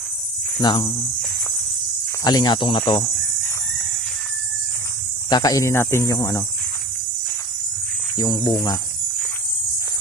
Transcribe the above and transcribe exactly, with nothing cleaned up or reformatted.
Ng alingatong na to. Kakainin natin yung ano, yung bunga.